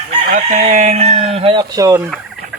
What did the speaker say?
Ating high action.